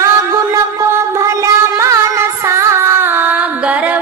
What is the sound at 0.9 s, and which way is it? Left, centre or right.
Music, right.